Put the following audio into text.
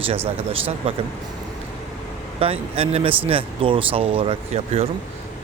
Arkadaşlar. Bakın, ben enlemesine doğrusal olarak yapıyorum.